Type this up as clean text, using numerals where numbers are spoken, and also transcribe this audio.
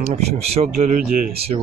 В общем, все для людей сегодня.